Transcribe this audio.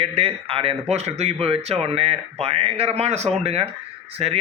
கேட்டு அப்படி அந்த போஸ்டர் தூக்கி போய் வச்ச உடனே பயங்கரமான சவுண்டுங்க. சரி.